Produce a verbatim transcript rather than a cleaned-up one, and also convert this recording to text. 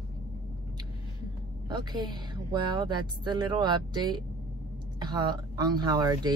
Okay, well, that's the little update how, on how our day.